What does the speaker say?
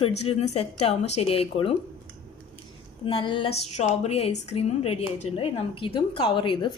ഫ്രിഡ്ജിലിരുന്ന് set ആകുമ്പോൾ ശരിയായിക്കോളും. നല്ല സ്ട്രോബെറി ഐസ്ക്രീമും റെഡി ആയിട്ടുണ്ട്. നമുക്കിതും കവർ ചെയ്ത്.